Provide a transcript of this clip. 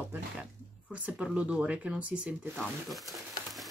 Perché, forse per l'odore che non si sente tanto.